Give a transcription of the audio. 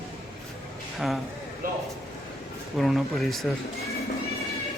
हा पूर्ण परिसर.